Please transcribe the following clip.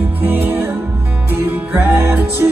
Can give you gratitude.